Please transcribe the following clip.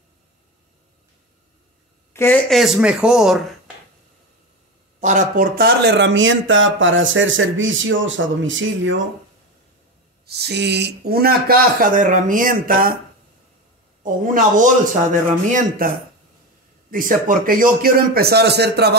¿Qué es mejor para portar la herramienta para hacer servicios a domicilio? Si una caja de herramienta o una bolsa de herramienta. Dice, porque yo quiero empezar a hacer trabajo.